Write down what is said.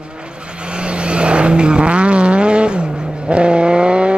(no speech)